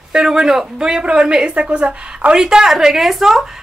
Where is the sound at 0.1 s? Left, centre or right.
Centre.